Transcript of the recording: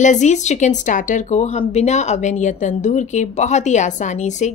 लजीज chicken starter को हम बिना ओवन या तंदूर के बहुत ही आसानी से